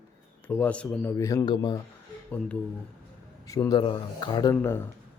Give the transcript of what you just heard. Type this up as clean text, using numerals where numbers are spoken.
ಪ್ರವಾಸವನ್ನು, ವಿಹಂಗಮ ಒಂದು ಸುಂದರ ಕಾಡನ್ನು.